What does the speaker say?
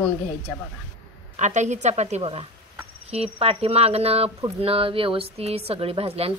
घ्यायच्या बघा. आता ही चपाती बघा, ही पाठीमागणं फुडणं व्यवस्थित सगळी भाजली आणि.